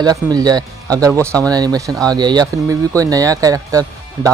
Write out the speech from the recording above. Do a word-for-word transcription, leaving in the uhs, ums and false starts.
L F मिल जाए अगर वो समन एनिमेशन आ गया, या फिर मे भी कोई नया कैरेक्टर।